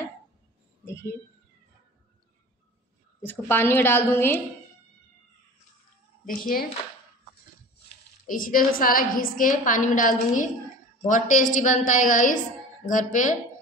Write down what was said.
देखिए इसको पानी में डाल दूंगी। देखिए इसी तरह से सारा घिस के पानी में डाल दूंगी। बहुत टेस्टी बनता है गाइस घर पे।